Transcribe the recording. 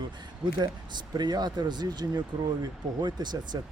Буде сприяти розрідженню крові. Погодьтеся, це.